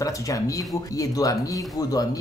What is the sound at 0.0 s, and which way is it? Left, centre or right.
Speech, left.